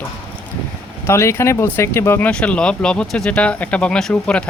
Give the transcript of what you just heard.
তাহলে এখানে বলছে একটি ভগ্নাংশের লব, লব হচ্ছে যেটা একটা ভগ্নাংশের উপরে থাকে।